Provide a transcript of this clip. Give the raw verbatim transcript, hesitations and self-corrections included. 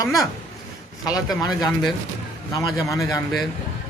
না, সালাতে মানে জানবেন, নামাজে মানে জানবেন।